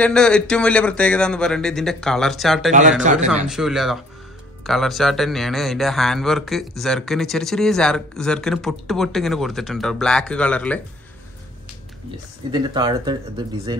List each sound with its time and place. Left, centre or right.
0.0 s a man's voice: centre
3.0 s speech: centre
3.4 s a man's voice: centre
12.4 s speech: centre